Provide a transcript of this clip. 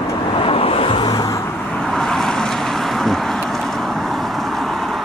(no speech)